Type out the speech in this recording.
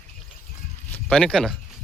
పనికనా?